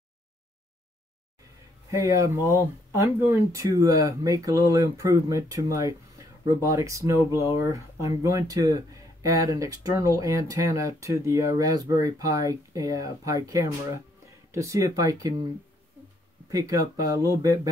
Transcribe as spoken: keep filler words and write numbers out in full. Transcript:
Hey, um, all, I'm going to uh, make a little improvement to my robotic snowblower. I'm going to add an external antenna to the uh, Raspberry Pi, uh, Pi camera to see if I can pick up a little bit better.